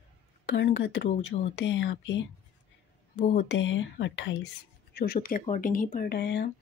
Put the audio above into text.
कर्णगत रोग जो होते हैं आपके वो होते हैं 28। सुश्रुत के अकॉर्डिंग ही पढ़ रहे हैं हम।